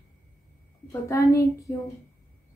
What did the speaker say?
पता नहीं क्यों।